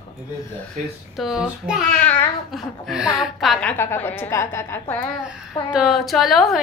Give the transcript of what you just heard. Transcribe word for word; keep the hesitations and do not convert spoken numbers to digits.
তো কাকা কাকা করছে, কাকা কাকা। তো চলো।